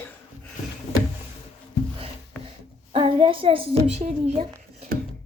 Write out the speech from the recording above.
Arkadaşlar, size bir şey diyeceğim.